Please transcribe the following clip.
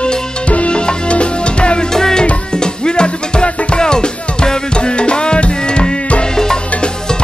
7th Street, we nothing but got to go. 7th Street, honey.